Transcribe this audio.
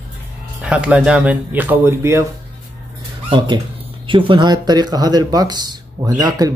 نحط له دائما يقوي البيض. Okay، شوفون هاي الطريقة، هذا ال box وهذاك.